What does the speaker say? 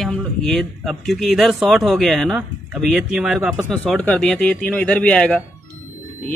हम ये अब क्योंकि इधर शॉर्ट हो गया है ना, अब ये तीन वायर को आपस में शॉर्ट कर दिए तो ये तीनों इधर भी आएगा। तो।